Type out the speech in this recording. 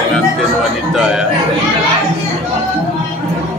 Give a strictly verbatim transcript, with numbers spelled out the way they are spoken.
Pengantin wanita ya.